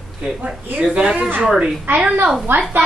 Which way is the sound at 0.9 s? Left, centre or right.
Right.